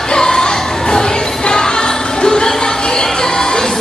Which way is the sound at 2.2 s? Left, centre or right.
Centre.